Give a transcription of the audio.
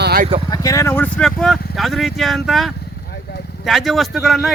ಆಯ್ತು. ಆ ಕೆರೆಯನ್ನು ಉಳಿಸ್ಬೇಕು. ಯಾವುದೇ ರೀತಿಯಾದಂಥ ತ್ಯಾಜ್ಯ ವಸ್ತುಗಳನ್ನು.